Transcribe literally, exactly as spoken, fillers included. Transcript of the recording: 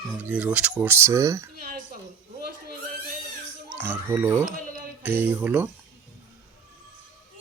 মুরগি রোস্ট করছে। আর হলো এই হলো।